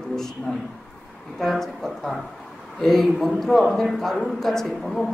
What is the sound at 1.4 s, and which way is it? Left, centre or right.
A man's voice, centre.